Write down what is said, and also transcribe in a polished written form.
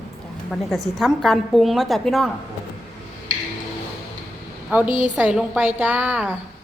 จ้ะบัดนี้ก็สิทำการปรุงเนาะจ้ะพี่น้อง เอาดีใส่ลงไปจ้า